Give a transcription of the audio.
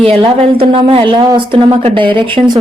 ఎలా వెళ్తున్నామో ఎలా వస్తున్నామో అక్కడ డైరెక్షన్స్.